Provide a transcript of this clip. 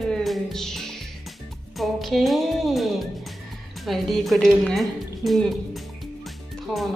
โอเค ไหลดีกว่าเดิมนะ นี่ ท่อ